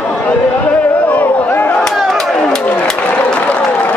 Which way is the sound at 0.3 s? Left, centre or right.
Left.